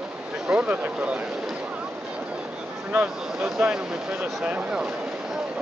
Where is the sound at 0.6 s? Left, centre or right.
Right.